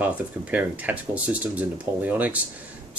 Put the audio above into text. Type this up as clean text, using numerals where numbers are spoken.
Path of comparing tactical systems in Napoleonics.